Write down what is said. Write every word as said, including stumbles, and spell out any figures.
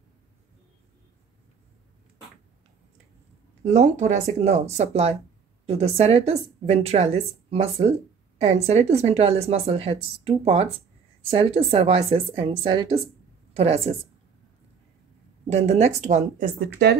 Long thoracic nerve supply to the serratus ventralis muscle, and serratus ventralis muscle has two parts, serratus cervicis and serratus thoracis. Then the next one is the teres.